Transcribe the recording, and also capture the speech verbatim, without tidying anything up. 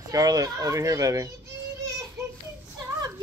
Scarlett, over here, baby. You did it! Good job.